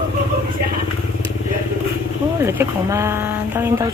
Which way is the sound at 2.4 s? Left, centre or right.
Centre.